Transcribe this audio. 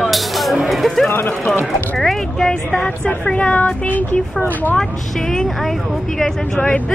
Alright guys, that's it for now. Thank you for watching. I hope you guys enjoyed.